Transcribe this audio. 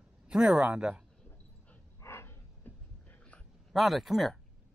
Come here, Rhonda. Rhonda, come here.